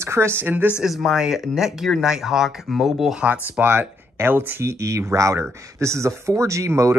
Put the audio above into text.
Chris, and this is my Netgear Nighthawk mobile hotspot LTE router. This is a 4G modem.